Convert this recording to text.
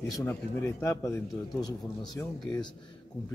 Es una primera etapa dentro de toda su formación, que es cumplir.